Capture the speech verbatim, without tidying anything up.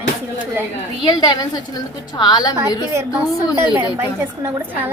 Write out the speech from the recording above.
Real diamonds వచ్చినందుకు చాలా మెరుస్తూ ఉంది ఇదైతే. బై చేసుకున్నా కూడా చాలా.